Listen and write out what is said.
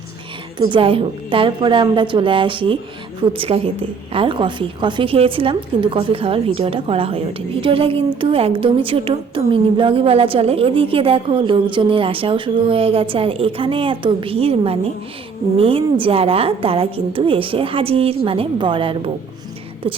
তো যাই হোক, তারপরে আমরা চলে আসি ফুচকা খেতে আর কফি। কফি খেয়েছিলাম, কিন্তু কফি খাওয়ার ভিডিওটা করা হয়ে ওঠেনি। ভিডিওটা কিন্তু একদমই ছোট, তো মিনি ব্লগই বলা চলে। এদিকে দেখো লোকজনের আসাও শুরু হয়ে গেছে, আর এখানে এত ভিড়, মানে মেন যারা তারা কিন্তু এসে হাজির, মানে বর আর বউ। তো।